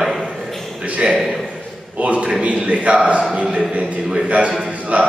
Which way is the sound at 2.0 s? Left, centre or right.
Right.